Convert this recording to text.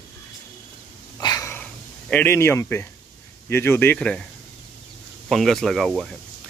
Adenium पे ये जो देख रहे हैं फंगस लगा हुआ है।